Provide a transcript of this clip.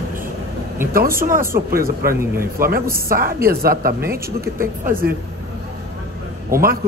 Então isso não é surpresa para ninguém. O Flamengo sabe exatamente do que tem que fazer. O Marcos